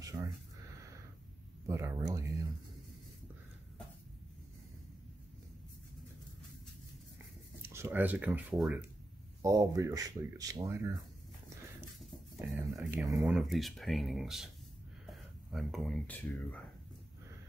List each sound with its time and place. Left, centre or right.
1.7 s speech: centre
7.6 s speech: centre
12.4 s speech: centre